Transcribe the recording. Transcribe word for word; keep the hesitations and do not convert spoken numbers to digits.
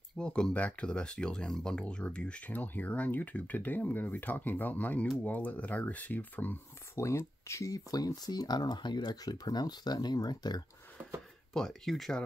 Welcome back to the Best Deals and Bundles Reviews channel here on YouTube. Today I'm going to be talking about my new wallet that I received from Flanci, Flanci. I don't know how you'd actually pronounce that name right there. But huge shout out.